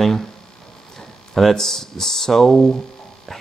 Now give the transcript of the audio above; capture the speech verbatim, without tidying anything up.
And that's so